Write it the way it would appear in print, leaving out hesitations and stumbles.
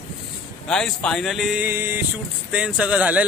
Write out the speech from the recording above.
Guys, finally shoot ते सगळं झालेलं.